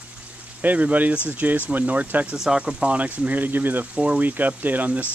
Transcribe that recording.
Hey everybody, this is Jason with North Texas Aquaponics. I'm here to give you the 4-week update on this